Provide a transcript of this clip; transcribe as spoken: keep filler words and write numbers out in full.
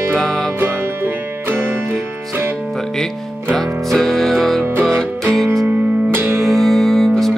Plavan kukerlib cepa i plahce ali pa kit mi pa.